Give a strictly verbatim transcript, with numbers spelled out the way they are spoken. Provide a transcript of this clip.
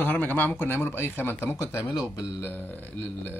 الهرم يا جماعة ممكن نعمله باي خامة، انت ممكن تعمله بال.